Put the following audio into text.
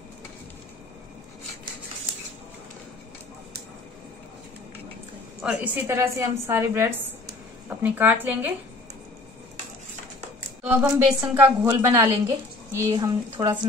और इसी तरह से हम सारे ब्रेड्स अपने काट लेंगे। तो अब हम बेसन का घोल बना लेंगे। ये हम थोड़ा सा